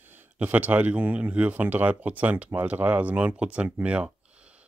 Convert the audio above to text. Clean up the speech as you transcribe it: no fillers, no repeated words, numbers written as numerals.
eine Verteidigung in Höhe von 3%, mal 3, also 9% mehr.